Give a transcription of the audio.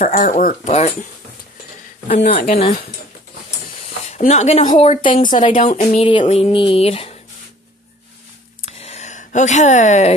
For artwork, but I'm not gonna hoard things that I don't immediately need. Okay.